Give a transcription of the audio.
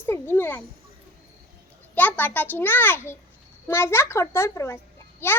संधी मिळाली. त्या पाठाचे नाव आहे माझा खडतर प्रवास. या.